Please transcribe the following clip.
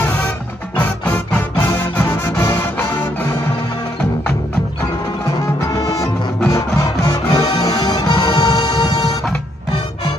(no speech)